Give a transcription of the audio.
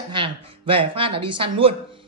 Hàng về phát là đi săn luôn.